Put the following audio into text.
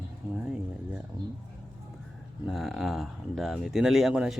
Ay, ay, ay. Na, ang dami. Tinalian ko na siya.